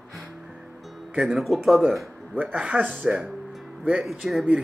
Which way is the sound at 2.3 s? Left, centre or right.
Right.